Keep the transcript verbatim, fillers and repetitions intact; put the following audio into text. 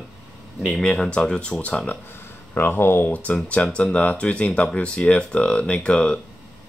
里面很早就出场了。然后真讲真的啊，最近 W C F 的那个。